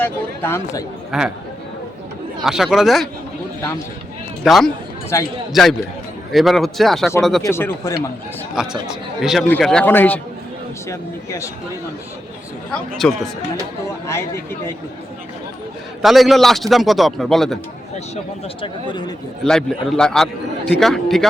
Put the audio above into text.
গরুর দাম চাই। হ্যাঁ, আশা করা যায়। গরুর দাম চাই। দাম চাই। যাইবে। এবার হচ্ছে আশা করা যাচ্ছে। নিকাশের উপরে মানুষ আছে। আচ্ছা, হিসাব নিকাশ এখনো হিসাব হিসাব নিকাশ করে মানুষ চলতেছে। মানে তো আয় দেখি ব্যয় করতে। তাহলে এগুলো লাস্ট দাম কত আপনার বলে দেন। 450 টাকা করে হলে দিয়ে। লাইভ আর ঠিকা ঠিকা।